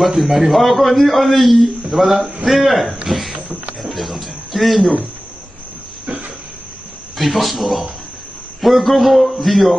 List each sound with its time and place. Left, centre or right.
0.0 s a man's voice: centre
3.3 s speech: right
3.8 s speech: centre
7.2 s a man's voice: centre